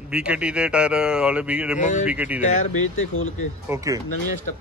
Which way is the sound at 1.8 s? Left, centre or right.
Centre.